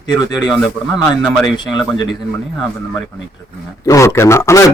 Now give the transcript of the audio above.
தீர்வு தேடி வந்த அப்புறம் தான் நான் இந்த மாதிரி விஷயங்களை கொஞ்சம் டிசைன் பண்ணி நான் இந்த மாதிரி பண்ணிட்டு இருக்கேங்க. ஓகேண்ணா. ஆனா.